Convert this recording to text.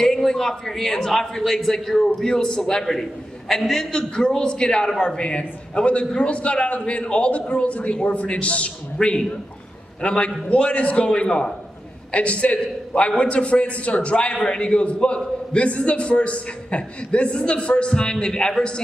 Dangling off your hands, off your legs like you're a real celebrity. And then the girls get out of our van, and when the girls got out of the van, all the girls in the orphanage screamed. And I'm like, what is going on? And she said, I went to Francis, our driver, and he goes, look, this is the first time they've ever seen